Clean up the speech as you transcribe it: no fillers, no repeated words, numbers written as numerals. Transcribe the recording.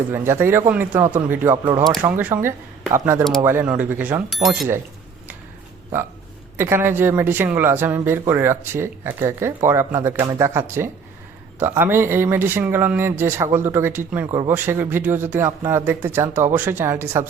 দেবেন, যাতে এরকম নিত্য নতুন ভিডিও আপলোড হওয়ার সঙ্গে সঙ্গে আপনাদের মোবাইলে নোটিফিকেশন পৌঁছে যায়। এখানে যে মেডিসিনগুলো আছে আমি বের করে রাখছি একে একে, পরে আপনাদেরকে আমি দেখাচ্ছি। তো আমি এই মেডিসিনগুলো নিয়ে যে ছাগল দুটোকে ট্রিটমেন্ট করব সে ভিডিও যদি আপনারা দেখতে চান তো অবশ্যই চ্যানেলটি